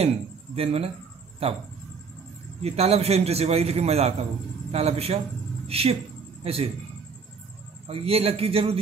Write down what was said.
Then माने तब। ये तालव्य इंटरेस्ट है, लेकिन मजा आता है वो तालव्य शिप ऐसे। और ये लकीर जरूर।